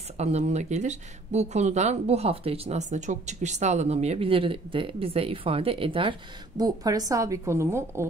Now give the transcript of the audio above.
Anlamına gelir. Bu konudan bu hafta için aslında çok çıkış sağlanamayabilir de bize ifade eder. Bu parasal bir konu mu?